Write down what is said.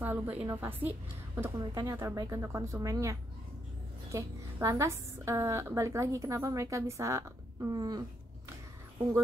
Selalu berinovasi untuk memberikan yang terbaik untuk konsumennya. Oke, lantas balik lagi, kenapa mereka bisa unggul?